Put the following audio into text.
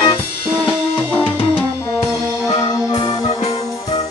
(no speech)